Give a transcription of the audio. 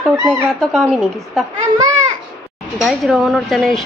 तो उठने के बाद तो काम ही नहीं खिंचता। गाइस रोहन और चने।